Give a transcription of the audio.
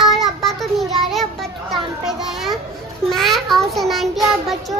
और अब्बा तो नहीं जा रहे, अब्बा तो काम पे गए हैं। मैं और सना आंटी और बच्चों।